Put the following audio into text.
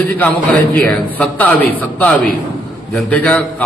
कामं करायची आहे, सत्ता हवी, सत्ता हवी जनतेच्या.